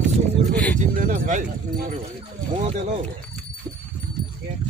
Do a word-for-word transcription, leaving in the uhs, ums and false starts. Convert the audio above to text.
सुँगुर पनि चिन्दैनस् भाइ, सुँगुर मदेल हौ।